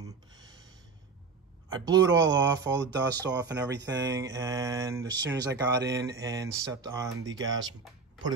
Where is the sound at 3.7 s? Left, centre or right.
Right.